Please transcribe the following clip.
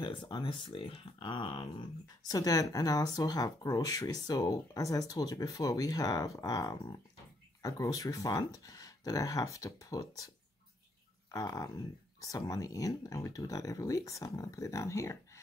Because honestly, so then, and I also have groceries. So as I told you before, we have a grocery fund that I have to put some money in, and we do that every week. So I'm going to put it down here.